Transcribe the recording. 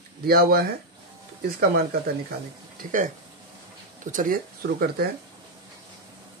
दिया हुआ है, तो इसका मान कहता है निकालने के लिए, ठीक है। तो चलिए शुरू करते हैं।